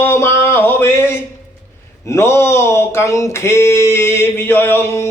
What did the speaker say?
মা হবে ন কাঙ্ক্ষে বিজয়ং।